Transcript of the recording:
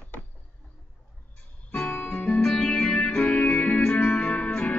(no speech)